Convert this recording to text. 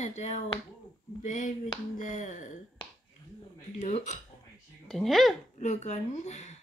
Derovre bag ved den der blå, Den her? Blå grønne.